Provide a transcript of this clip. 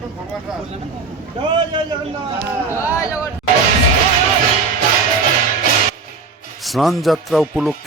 স্নান যাত্রা উপলক্ষে।